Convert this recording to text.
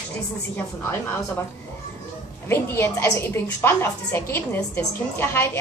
Schließen sich ja von allem aus, aber wenn die jetzt, also ich bin gespannt auf das Ergebnis, das kommt ja heute.